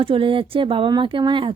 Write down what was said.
চলে যাচ্ছে। বাবা মাকে মানে।